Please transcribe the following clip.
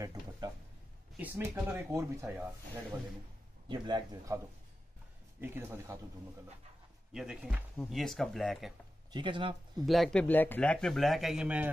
दुपट्टा। इसमें कलर एक और भी था यार रेड वाले में, ये ब्लैक दिखा दो, एक ही दफा दिखा दो दोनों कलर। ये देखें, ये इसका ब्लैक है, ठीक है जनाब, ब्लैक पे ब्लैक, ब्लैक पे ब्लैक है। ये मैं।